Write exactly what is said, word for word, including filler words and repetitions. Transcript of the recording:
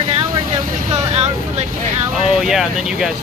An hour, then we go out for like an hour. Oh yeah, and then you guys.